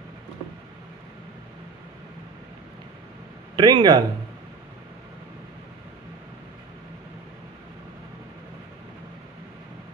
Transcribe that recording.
Triangle.